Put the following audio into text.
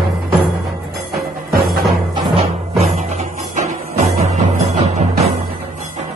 (no speech)